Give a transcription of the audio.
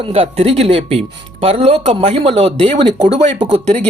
తిరిగి లేపి పరలోక మహిమలో దేవుని కుడివైపుకు తిరిగి.